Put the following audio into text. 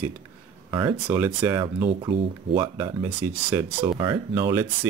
Alright, so let's say I have no clue what that message said. So alright, now let's say